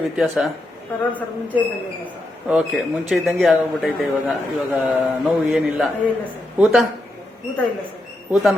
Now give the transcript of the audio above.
ವ್ಯತ್ಯಾಸ? ಪರವಾಗಿಲ್ಲ ಸರ್, ಮುಂಚೆ ಇದ್ದಂಗೆ ಇದೆ ಸರ್. ಓಕೆ, ಮುಂಚೆ ಇದ್ದಂಗೆ ಆಗೋಗ್ಬಿಟ್ಟೈತೆ ಇವಾಗ. ಇವಾಗ ನೋವು ಏನಿಲ್ಲ? ಇಲ್ಲ ಸರ್. ಊತ? ಊಟ ಇಲ್ಲ ಸರ್. ಊತ.